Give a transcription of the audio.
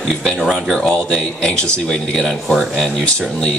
You've been around here all day anxiously waiting to get on court, and you certainly